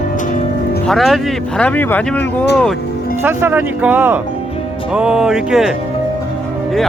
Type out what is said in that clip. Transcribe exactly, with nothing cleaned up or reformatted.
바람이, 바람이 많이 불고 쌀쌀하니까 어 이렇게 예,